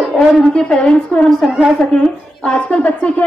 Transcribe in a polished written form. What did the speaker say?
और उनके पेरेंट्स को हम समझा सकें। आजकल बच्चे क्या